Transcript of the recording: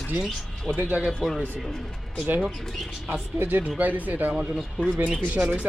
ডিম ওদের জায়গায় পড়ে রয়েছিল। তো যাই হোক, আজকে যে ঢুকাই দিছে এটা আমার জন্য খুবই বেনিফিশিয়াল হয়েছে।